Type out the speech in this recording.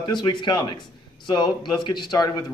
This week's comics. So let's get you started with.